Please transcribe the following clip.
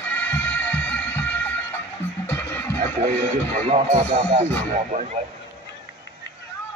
Actually, they give him a loss of about 2 on that play.